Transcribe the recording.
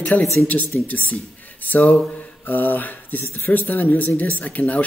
Tell it's interesting to see. So this is the first time I'm using this. I can now